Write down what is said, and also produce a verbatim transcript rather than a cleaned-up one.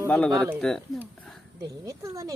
ভালো করে। দেখিনি তো জানি।